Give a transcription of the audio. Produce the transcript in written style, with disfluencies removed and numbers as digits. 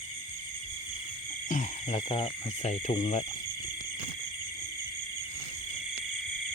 แล้วก็มาใส่ถุงไว้